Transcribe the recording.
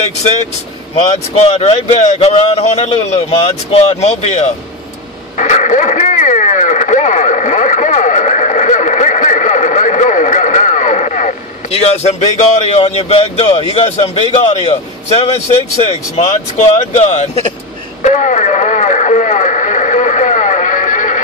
6, Mod Squad right back around Honolulu, Mod Squad Mobile. Okay, squad, Mod Squad, 766 out the back door, got down. You got some big audio on your back door. You got some big audio. 766, Mod Squad gone. Mod Squad,